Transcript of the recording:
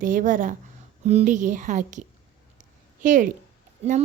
ದೇವರ ಹುಂಡಿಗೆ ಹಾಕಿ ಹೇಳಿ. ನಮ್ಮ.